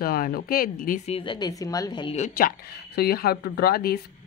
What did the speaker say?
Okay, this is a decimal value chart. So you have to draw this.